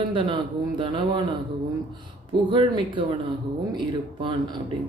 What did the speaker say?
செல்வந்தனாகவும் தனவானாகவும் புகழ்மிக்கவனாகவும் இருப்பான் அப்படின்னு.